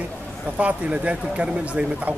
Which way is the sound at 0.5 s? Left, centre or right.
Centre.